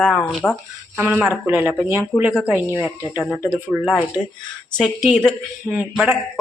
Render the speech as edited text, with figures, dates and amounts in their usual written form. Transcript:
ആവുമ്പോൾ നമ്മൾ മറക്കില്ലല്ലോ. അപ്പം ഞാൻ കുളിയൊക്കെ കഴിഞ്ഞ് വരട്ടെ കേട്ടോ. എന്നിട്ട് ഇത് ഫുള്ളായിട്ട് സെറ്റ് ചെയ്ത് ഇവിടെ.